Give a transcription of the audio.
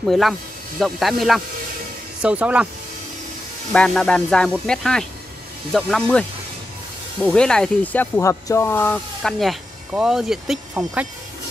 15, rộng 85, sâu 65. Bàn là bàn dài 1m2, rộng 50. Bộ ghế này thì sẽ phù hợp cho căn nhà có diện tích phòng khách.